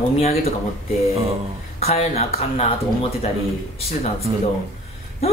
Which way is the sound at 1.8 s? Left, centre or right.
Left.